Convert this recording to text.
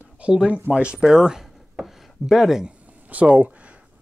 Holding my spare bedding. So.